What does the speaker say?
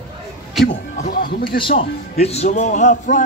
Kimo, I can make this song. It's Aloha Friday.